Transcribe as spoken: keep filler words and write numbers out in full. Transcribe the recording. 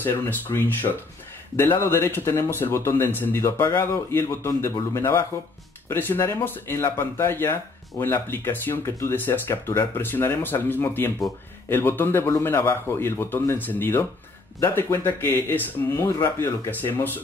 Hacer un screenshot. Del lado derecho tenemos el botón de encendido apagado y el botón de volumen abajo. Presionaremos en la pantalla o en la aplicación que tú deseas capturar. Presionaremos al mismo tiempo el botón de volumen abajo y el botón de encendido. Date cuenta que es muy rápido lo que hacemos.